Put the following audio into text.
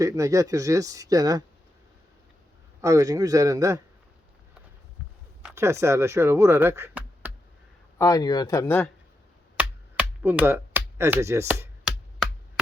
Şekline getireceğiz. Gene ağacın üzerinde keserle şöyle vurarak aynı yöntemle bunu da ezeceğiz.